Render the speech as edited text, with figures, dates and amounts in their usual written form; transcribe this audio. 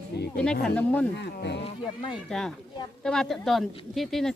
อยู่ในขันน้ำมนต์ จ้าแต่ว่าตอนที่